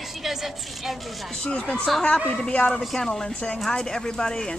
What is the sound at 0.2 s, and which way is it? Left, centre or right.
Speech, centre.